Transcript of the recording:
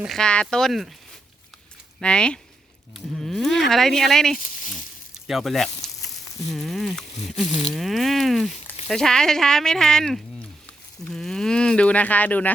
คาต้น ไหน อะไรนี่อะไรนี่ เจ้าไปแหลก อื้อหืออื้อหือช้าช้าช้าช้าๆไม่ทัน อื้อหือดูนะคะดูนะ